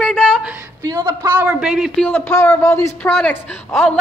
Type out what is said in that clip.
Right now. Feel the power, baby. Feel the power of all these products. All.